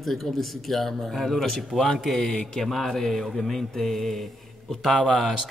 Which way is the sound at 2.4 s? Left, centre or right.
Centre.